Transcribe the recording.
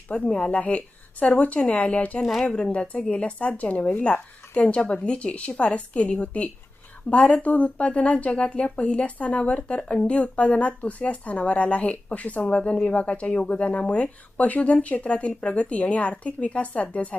पद मिळालं आहे. सर्वोच्च न्यायालयाच्या न्यायवृंदाचं गेल्या 7 जानेवारीला त्यांच्या बदलीची शिफारस केली होती. भारत दूध उत्पादनात जगातल्या पहिल्या स्थानावर तर अंडी उत्पादनात दुसऱ्या स्थानावर आला आहे. पशुसंवर्धन विभागाच्या योगदानामुळे पशुधन क्षेत्रातील प्रगती आणि आर्थिक विकास साध्य झाला.